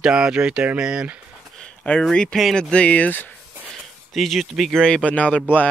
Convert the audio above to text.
Dodge right there, man. I repainted these. These used to be gray, but now they're black.